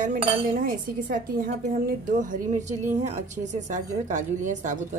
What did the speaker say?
में डाल लेना है। इसी के साथ ही यहाँ पे हमने 2 हरी मिर्ची ली हैं और 6 से 7 जो है काजू लिए हैं साबुत।